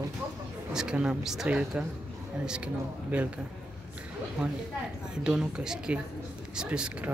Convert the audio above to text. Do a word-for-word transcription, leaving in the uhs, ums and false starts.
इसका नाम स्ट्रेलका और इसका नाम बेलका और ये दोनों का इसके स्पेस।